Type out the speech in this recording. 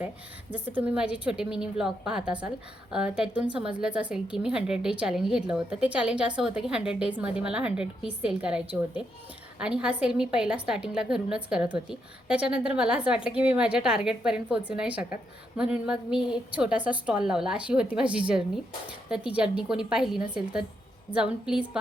आहे. जसं तुम्ही माझे छोटे मिनी व्लॉग पाहत असाल, त्यातून समजलंच असेल की मी 100 डे चॅलेंज घेतलं होतं. ते चॅलेंज असं होतं की 100 डेजमध्ये मला 100 पीस सेल करायचे होते आणि हा सेल मी पहिला स्टार्टिंगला घरूनच करत होती. त्याच्यानंतर मला असं वाटलं की मी माझ्या टार्गेटपर्यंत पोहोचू नाही शकत, म्हणून मग मी एक छोटासा स्टॉल लावला. अशी होती माझी जर्नी. तर ती जर्नी कोणी पाहिली नसेल तर जाऊन प्लीज पहा.